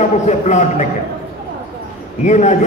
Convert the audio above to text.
उसे प्लाट लेके ये ना।